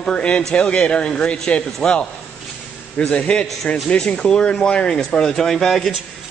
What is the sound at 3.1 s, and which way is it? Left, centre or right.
A man's voice, left.